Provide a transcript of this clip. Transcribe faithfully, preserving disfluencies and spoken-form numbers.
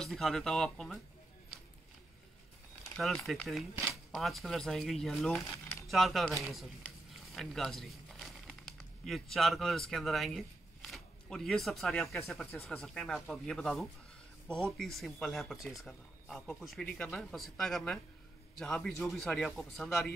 दिखा देता हूँ आपको मैं, कलर्स देखते रहिए। पांच कलर्स आएंगे, येलो चार कलर आएंगे सॉरी, एंड गाजरी, ये चार कलर्स के अंदर आएंगे। और ये सब साड़ी आप कैसे परचेस कर सकते हैं मैं आपको अब ये बता दूं। बहुत ही सिंपल है परचेस करना, आपको कुछ भी नहीं करना है, बस इतना करना है, जहाँ भी जो भी साड़ी आपको पसंद आ रही है।